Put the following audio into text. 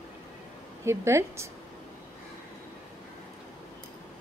Hip belt.